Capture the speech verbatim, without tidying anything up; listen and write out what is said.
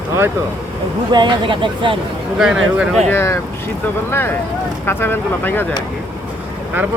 হয়তো। হুগায় গেছে গা, দেখছেন? হুগায় নাই, হুগায় নাই। ওই যে সিদ্ধ করলে কাঁচা বেলগুলো পাইকা যায় আর কি। তারপর।